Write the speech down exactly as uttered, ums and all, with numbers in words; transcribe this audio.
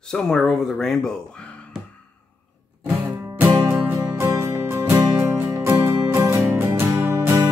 Somewhere Over the Rainbow.